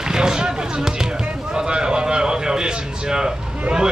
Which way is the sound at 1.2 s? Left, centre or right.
Right.